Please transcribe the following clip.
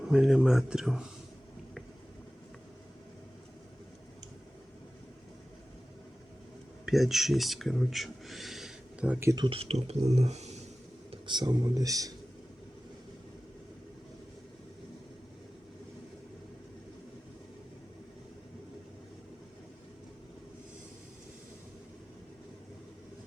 Міліметрів. 5-6, коротше. Так, і тут втоплено. Так само десь.